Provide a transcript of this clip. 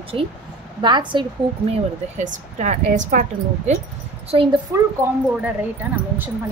Chain back side ஹூக்குமே வருது, S pattern hook. So இந்த full காம்போட ரேட்டை நான் மென்ஷன் பண்ணி.